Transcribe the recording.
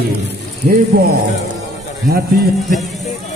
Heboh hati.